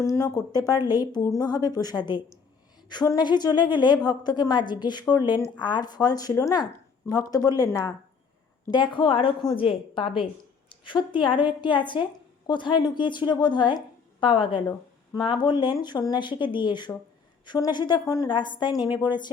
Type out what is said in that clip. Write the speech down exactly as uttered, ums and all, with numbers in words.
শূন্য করতে পারলেই পূর্ণ হবে প্রসাদে। সন্ন্যাসী চলে গেলে ভক্তকে মা জিজ্ঞেস করলেন, আর ফল ছিল না? ভক্ত বললে, না। দেখো আরও খুঁজে পাবে। সত্যি আরও একটি আছে, কোথায় লুকিয়েছিল বোধ হয়, পাওয়া গেল। মা বললেন, সন্ন্যাসীকে দিয়ে এসো। সন্ন্যাসী তখন রাস্তায় নেমে পড়েছে।